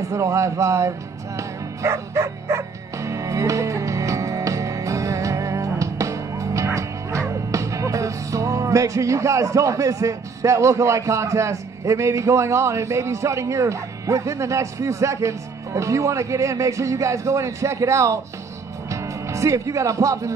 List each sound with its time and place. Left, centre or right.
0.1 s speech: right